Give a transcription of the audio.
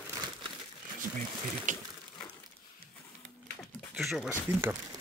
Сейчас мы их перекинем. Тяжелая спинка.